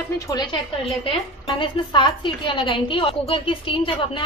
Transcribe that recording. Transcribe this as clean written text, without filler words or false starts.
अपने छोले चेक कर लेते हैं। मैंने इसमें 7 सीटियां लगाई थी और कुकर की स्टीम जब अपने